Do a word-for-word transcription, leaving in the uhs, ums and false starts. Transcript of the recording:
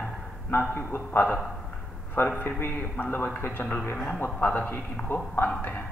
ना कि उत्पादक। पर फिर भी मतलब एक जनरल वे में हम उत्पादक ही इनको मानते हैं।